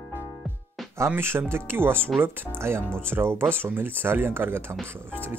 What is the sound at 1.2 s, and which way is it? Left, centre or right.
Speech, right.